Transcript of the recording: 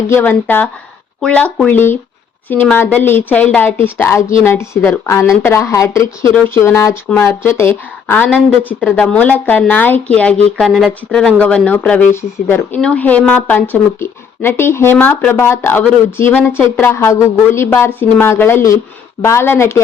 ಭಾಗ್ಯವಂತ, ಕುಳ್ಳ ಕುಳ್ಳಿ ಸಿನಿಮಾದಲ್ಲಿ child artist ಆಗಿ ನಟಿಸಿದರು. ಆ ನಂತರ hat trick hero Shivraj Kumar ಜೊತೆ ಆನಂದ್ ಚಿತ್ರದ ಮೂಲಕ ನಾಯಕಿಯಾಗಿ ಕನ್ನಡ ಚಿತ್ರರಂಗವನ್ನು ಪ್ರವೇಶಿಸಿದರು. ಇನ್ನು ಹೇಮಾ ಪಂಚಮುಖಿ. ನಟಿ ಹೇಮಾ ಪ್ರಭಾತ್ ಅವರು ಜೀವನ ಚೈತ್ರ ಹಾಗೂ ಗೋಲಿಬಾರ್ ಸಿನಿಮಾಗಳಲ್ಲಿ ಬಾಲನಟಿ.